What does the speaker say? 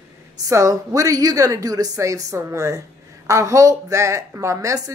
So, what are you going to do to save someone? I hope that my message